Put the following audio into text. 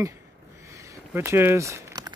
Which is